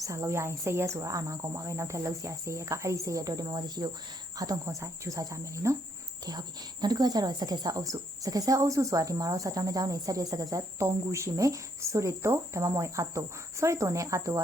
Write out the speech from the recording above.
စာလုပ်ရရင်10ရက်ဆိုတာအာနာကုန်ပါပဲ။နောက်ထပ်လုပ်စရာ10ရက်ကအဲ့ဒီ10ရက်တော့ဒီမှာရှိတို့အားသွန်ခွန်စိုက်ကြိုးစားကြမယ်လေနော်။ကဲဟုတ်ပြီ။နောက်တစ်ခုကကျတော့စကားစပ်အုပ်စု။စကားစပ်အုပ်စုဆိုတာဒီမှာတော့စာကြောင်းတစ်ကြောင်းနေဆက်တဲ့စကားစပ်၃ခုရှိမယ်။それとဒါမှမဟုတ်အတု။それとနဲ့အတုက